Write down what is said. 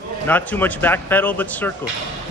Not too much back pedal, but circle.